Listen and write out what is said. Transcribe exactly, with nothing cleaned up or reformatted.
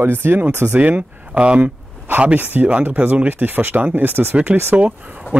Visualisieren und zu sehen, ähm, habe ich die andere Person richtig verstanden, ist das wirklich so? Und